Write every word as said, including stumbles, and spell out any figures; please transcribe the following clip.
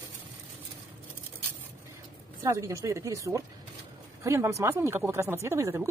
Сразу видим, что это пересорт. Хрен вам с маслом, никакого красного цвета вы из этой луковицы.